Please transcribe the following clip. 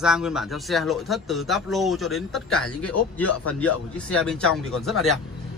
Ra nguyên bản theo xe, nội thất từ táp lô cho đến tất cả những cái ốp nhựa, phần nhựa của chiếc xe bên trong thì còn rất là đẹp.